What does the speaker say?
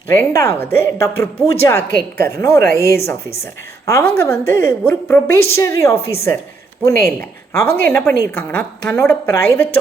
ரெண்டாவது டாக்டர் பூஜா கேட்கர்னு ஒரு IAS officer. அவங்க வந்து ஒரு ப்ரொபேஷனரி ஆஃபீஸர் புனேயில். அவங்க என்ன பண்ணியிருக்காங்கன்னா, தன்னோட ப்ரைவேட்